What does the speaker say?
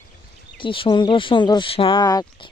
কি সুন্দর সুন্দর শাক।